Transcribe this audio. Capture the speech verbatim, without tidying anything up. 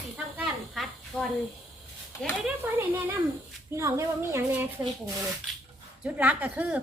สิทำการผัดก่อน เดี๋ยวเดี๋ยวเดี๋ยวให้แนะนำพี่น้องได้ว่ามีอย่างแน่เครื่องปรุงนี่ จุดหลักก็คือ